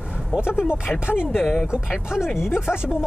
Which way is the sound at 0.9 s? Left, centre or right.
Left.